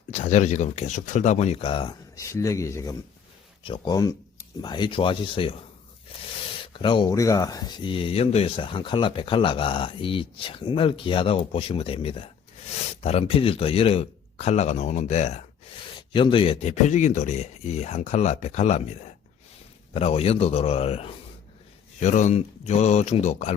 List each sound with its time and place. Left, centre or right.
0.1 s speech: left
6.7 s speech: centre